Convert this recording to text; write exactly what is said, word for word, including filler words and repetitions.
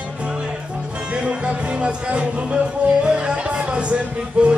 Que no capim mascaro do meu boi, a baba sempre foi.